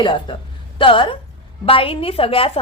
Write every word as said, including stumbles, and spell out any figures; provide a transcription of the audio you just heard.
असतं. तर बाईंनी सगळ्या.